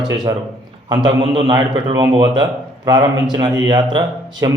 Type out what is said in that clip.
చేశారు. అంతకుముందు Naidu petrol pump వద్ద ప్రారంభించిన ఈ యాత్ర.